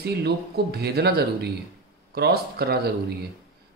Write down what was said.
Loop को भेदना ज़रूरी है, क्रॉस करना ज़रूरी है।